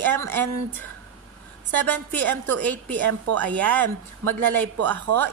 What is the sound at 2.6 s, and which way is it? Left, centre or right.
Speech, centre.